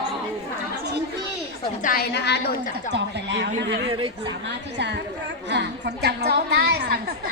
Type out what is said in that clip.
ชิ้นที่สนใจนะคะโดนจับจองไปแล้วนะคะสามารถที่จะ จับจองได้สั่ง